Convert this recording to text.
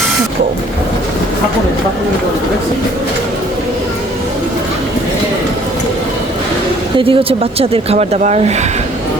এদিকে হচ্ছে বাচ্চাদের খাবার দাবার।